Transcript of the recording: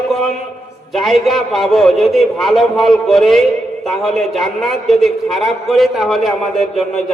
রকম জায়গা পাবো। যদি ভালো ফল করে তাহলে জান্নাত, যদি খারাপ করে তাহলে আমাদের জন্য।